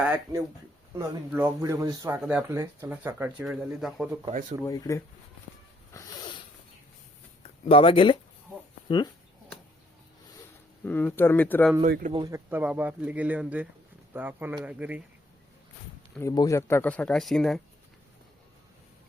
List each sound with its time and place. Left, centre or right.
0.0 s speech: centre
4.3 s speech: right
4.6 s speech: centre
5.9 s a sound: centre
7.7 s speech: left
10.8 s speech: centre
11.9 s speech: right
12.1 s speech: centre
16.1 s speech: centre